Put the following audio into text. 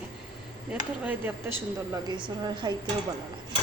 যে তরকারি দেখতে সুন্দর লাগে, এই তরকারি খাইতেও ভালা লাগে।